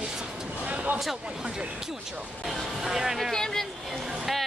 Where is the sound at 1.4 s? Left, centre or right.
Centre.